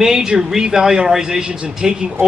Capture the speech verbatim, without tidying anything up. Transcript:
Major revalorizations and taking